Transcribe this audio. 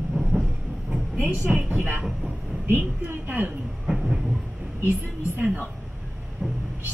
停車駅はりんくうタウン、泉佐野。